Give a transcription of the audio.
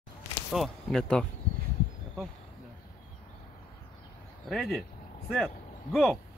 Что? Готов. Готов? Да. Ready, set, go!